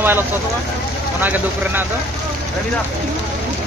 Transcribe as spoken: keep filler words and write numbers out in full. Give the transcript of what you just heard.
ᱵᱟᱭ ᱞᱚᱥᱚᱫᱚᱜᱼᱟ, ᱚᱱᱟᱜᱮ ᱫᱩᱠ ᱨᱮᱱᱟᱜ ᱫᱚ।